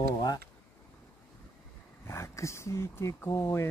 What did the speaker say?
日は薬師池公園。